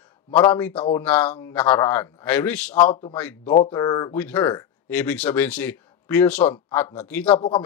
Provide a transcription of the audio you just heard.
Maraming taon na ang nakaraan. I reached out to my daughter with her. Ibig sabihin si Pearson, at nakita po kami.